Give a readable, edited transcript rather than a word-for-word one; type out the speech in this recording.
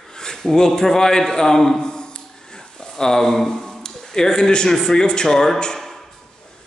We'll provide air conditioner free of charge.